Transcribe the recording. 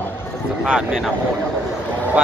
สะพานแม่น้ำมูล